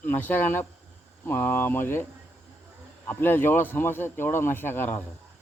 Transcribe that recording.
नशा गाणं म्हणजे आपल्याला जेवढा समजतं तेवढा नशा करायचा.